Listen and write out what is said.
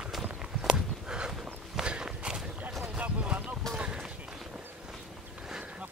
Я когда был, оно было выше.